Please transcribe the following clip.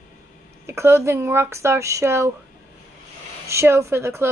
The Clothing Rockstar Show for the